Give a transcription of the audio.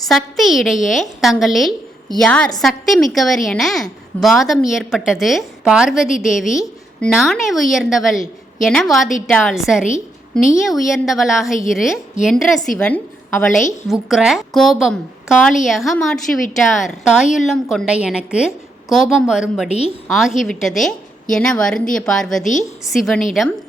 சக்தி இடையே தங்களில் யார் சக்தி மிக்கவர் என வாதம் ஏற்பட்டது. பார்வதி தேவி நானே உயர்ந்தவள் என வாதிட்டாள். சரி, நீயே உயர்ந்தவளாக இரு என்ற சிவன் அவளை உக்ர கோபம் காளியாக மாற்றிவிட்டார். தாயுள்ளம் கொண்ட எனக்கு கோபம் வரும்படி ஆகிவிட்டதே என வருந்திய பார்வதி சிவனிடம்.